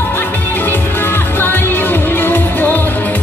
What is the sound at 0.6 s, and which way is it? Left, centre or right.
Music, left.